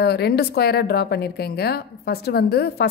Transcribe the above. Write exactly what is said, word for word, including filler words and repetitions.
ரெண்டு ஸ்கொயராக draw பண்ணியிருக்கேங்க. First வந்து ஃபஸ்ட்.